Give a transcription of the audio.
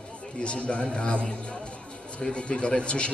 Die es in der Hand haben. Frieder die Garde zu.